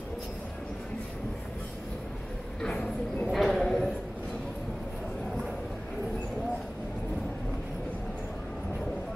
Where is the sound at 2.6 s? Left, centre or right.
Centre.